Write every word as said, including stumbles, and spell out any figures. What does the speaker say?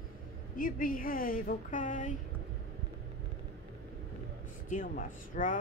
You behave, okay? Steal my straw.